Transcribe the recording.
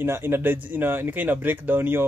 Ina break down hiyo.